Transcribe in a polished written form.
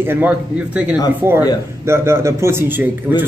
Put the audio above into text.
And Mark, you've taken it before, the protein shake, which